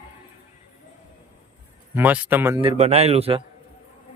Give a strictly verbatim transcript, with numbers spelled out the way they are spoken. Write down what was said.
મસ્ત મંદિર બનાવેલું છે.